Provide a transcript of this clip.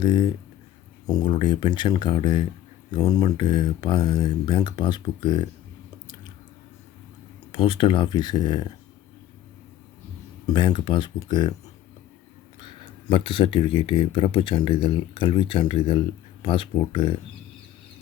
உங்களுடைய pension card, government bank passbook, postal office bank passbook, birth certificate, பிறப்புச் சான்றிதழ், கல்விச் சான்றிதழ், பாஸ்போர்ட்டு.